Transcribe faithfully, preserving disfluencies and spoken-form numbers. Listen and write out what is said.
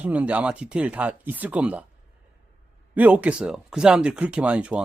년대 아마 디테일 다 있을 겁니다. 왜 없겠어요? 그 사람들이 그렇게 많이 좋아.